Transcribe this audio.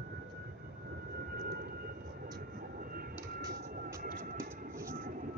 (no speech)